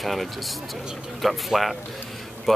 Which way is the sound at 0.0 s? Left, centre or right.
Centre.